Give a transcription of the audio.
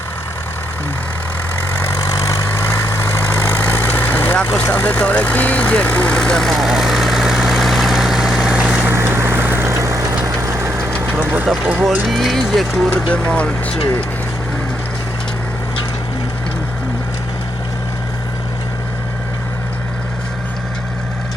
Jakoś tam Zetorek idzie, kurde mol. Robota powoli idzie, kurde molczyk.